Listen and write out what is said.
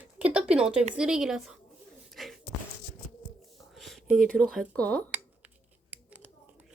캐터피는 어차피 쓰레기라서. 여기 들어갈까?